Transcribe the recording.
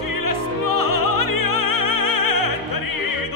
Le smanie.